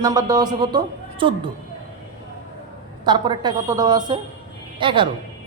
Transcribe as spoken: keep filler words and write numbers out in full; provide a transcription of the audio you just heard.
Number দেওয়া আছে কত? চোদ্দো। তারপরেরটা কত দেওয়া আছে? এগারো।